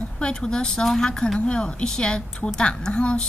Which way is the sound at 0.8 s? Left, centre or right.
Centre.